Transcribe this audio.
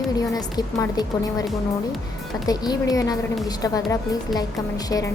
ವಿಡಿಯೋನ ಸ್ಕಿಪ್ ಮಾಡದೆ ಕೊನೆವರೆಗೂ ನೋಡಿ. ಮತ್ತು ಈ ವಿಡಿಯೋ ಏನಾದರೂ ನಿಮ್ಗೆ ಇಷ್ಟವಾದರೆ please like, comment, share and.